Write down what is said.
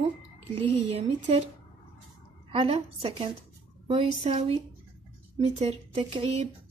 اللي هي متر على second، ويساوي متر تكعيب.